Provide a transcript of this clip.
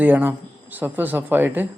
ചെയ്യണം? സഫ് സഫായിട്ട്.